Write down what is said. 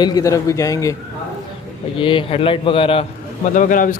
की तरफ भी जाएंगे। ये हेडलाइट वगैरह, मतलब अगर आप।